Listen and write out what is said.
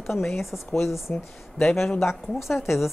Também essas coisas assim devem ajudar com certeza.